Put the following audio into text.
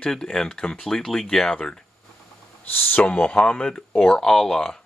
And completely gathered. So Muhammad or Allah.